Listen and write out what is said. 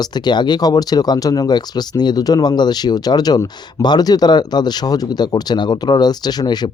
থেকে আগে খবর ছিল কাঞ্চনজঙ্ঘা এক্সপ্রেস নিয়ে দুজন বাংলাদেশি ও চারজন ভারতীয় তারা তাদের সহযোগিতা করছেন। আগরতলা রেল স্টেশনে এসে।